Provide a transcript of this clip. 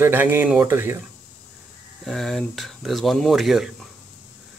Thread hanging in water here, and there's one more here.